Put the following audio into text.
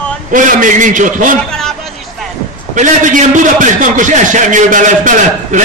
Olyan még nincs otthon. Vagy lehet, hogy ilyen Budapest bankos esernyőben lesz bele.